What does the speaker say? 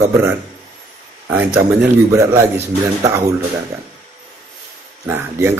Berat, ancamannya lebih berat lagi, 9 tahun rekan-rekan. Nah, yang